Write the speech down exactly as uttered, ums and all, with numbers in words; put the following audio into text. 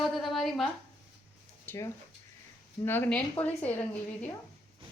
તો તમારી માં જો નગ નેન પોલીસ એ રંગી લીધી હો.